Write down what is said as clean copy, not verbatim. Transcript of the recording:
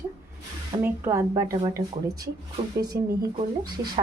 আমি একটু আধ বাটা বাটা করেছি, খুব বেশি মিহি করলে সেই।